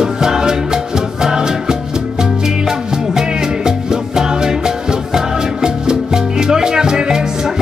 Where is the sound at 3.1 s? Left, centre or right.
Centre.